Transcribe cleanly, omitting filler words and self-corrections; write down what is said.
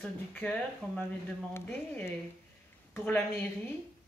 Du cœur qu'on m'avait demandé et pour la mairie.